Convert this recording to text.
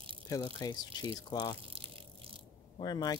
Pillowcase cheesecloth. Where are my